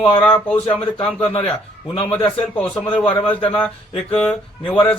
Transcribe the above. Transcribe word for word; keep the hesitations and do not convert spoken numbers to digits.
वारा, पाऊस यामध्ये काम करणाऱ्या, उन्हामध्ये असेल, पावसामध्ये, वाऱ्यामध्ये त्यांना एक निवाऱ्याचं.